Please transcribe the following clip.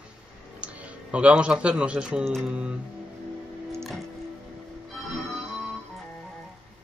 Lo que vamos a hacernos es un...